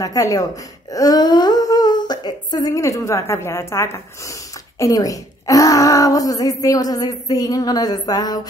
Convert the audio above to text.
Nakaa leo. Saa zingine tu mtu anakaa vile anataka. Anyway, what was I saying? What was I saying? I'm gonna sahau.